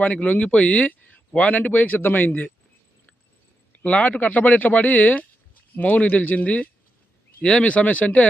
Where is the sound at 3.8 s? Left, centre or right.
Left.